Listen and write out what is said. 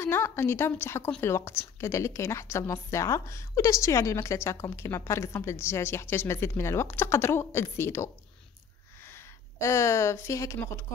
هنا نظام التحكم في الوقت كذلك كاينه حتى لنص ساعة، وإذا شفتوا يعني الماكلة تاعكم كيما par exemple الدجاج يحتاج مزيد من الوقت تقدروا تزيدوا. فيها كما قلت لكم.